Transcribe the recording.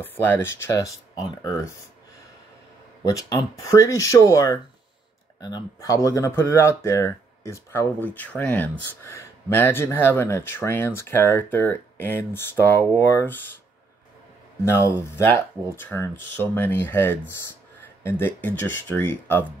The flattest chest on Earth, which I'm pretty sure, and I'm probably going to put it out there, is probably trans. Imagine having a trans character in Star Wars. Now that will turn so many heads in the industry of